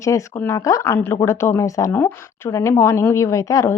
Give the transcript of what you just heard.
చేసుకున్నాక అంట్లు కూడా తోమేశాను. చూడండి, మార్నింగ్ వ్యూ అయితే ఆ రోజు.